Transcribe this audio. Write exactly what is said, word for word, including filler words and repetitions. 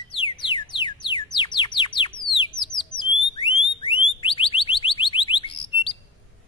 (no speech)